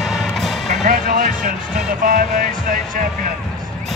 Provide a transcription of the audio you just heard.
Congratulations to the 5A state champions.